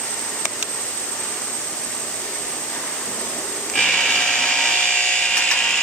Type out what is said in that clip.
(no speech)